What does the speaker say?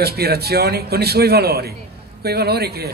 Aspirazioni, con i suoi valori, quei valori che